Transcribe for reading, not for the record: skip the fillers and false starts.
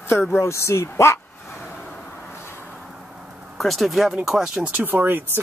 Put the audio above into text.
Third row seat. Wow! Krista, if you have any questions, 248-6.